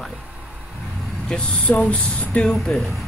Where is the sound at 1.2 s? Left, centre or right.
Centre.